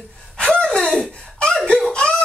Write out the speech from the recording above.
Honey, I give up.